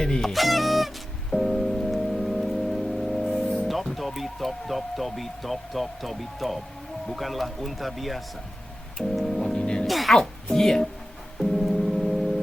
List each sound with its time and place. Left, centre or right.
0.2 s music: centre
3.7 s speech: centre
9.0 s organ: centre
9.4 s music: left
9.8 s music: centre
10.5 s speech: centre
11.5 s gong: centre